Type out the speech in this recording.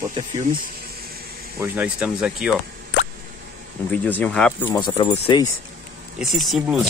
Potter Filmes. Hoje nós estamos aqui, ó, um videozinho rápido, vou mostrar pra vocês esse símbolo.